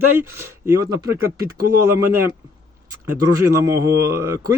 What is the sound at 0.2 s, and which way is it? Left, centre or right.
A man's voice, centre.